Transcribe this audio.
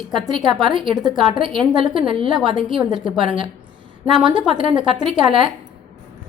கத்திரிக்காய் பாரு, எடுத்து காட்டுறேன் எந்த அளவுக்கு நல்லா வதங்கி வந்திருக்கு பாருங்கள். நான் வந்து பார்த்தீங்கன்னா இந்த கத்திரிக்காயில்.